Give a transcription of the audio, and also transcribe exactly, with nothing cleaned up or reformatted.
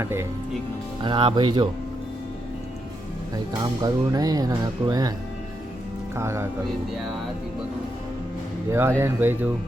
માટે. એક નંબર. અને આ ભાઈ જો, કઈ કામ કરવું નહીં અને નકરું હે ખા ખા કરવું. દેવા દે ને ભાઈ તું.